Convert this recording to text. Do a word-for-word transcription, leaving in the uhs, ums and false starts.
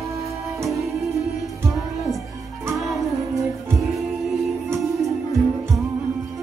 Because I will not give you up.